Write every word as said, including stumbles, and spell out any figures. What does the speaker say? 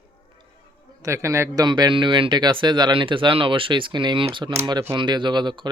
দেখেন, একদম brand new intact আছে। যারা নিতে চান, অবশ্যই স্ক্রিনে এই হোয়াটসঅ্যাপ নাম্বারে ফোন দিয়ে যোগাযোগ করে।